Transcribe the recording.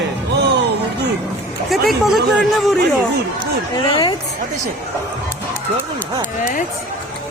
Oo, vurdu. Köpek Hadi balıklarına vuruyor. Hadi vur, vur. Evet. Ateş et. Gördün mü? Ha. Evet.